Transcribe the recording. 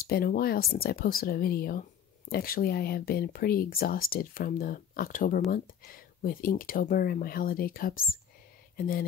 It's been a while since I posted a video. Actually, I have been pretty exhausted from the October month with Inktober and my holiday cups, and then